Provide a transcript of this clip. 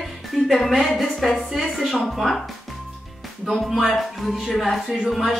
Il permet d'espacer ses shampoings. Donc moi, je vous dis, je me lave tous les jours. Moi,